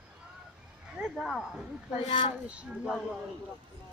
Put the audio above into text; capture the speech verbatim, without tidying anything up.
ზედა, უთხარი შინაურა.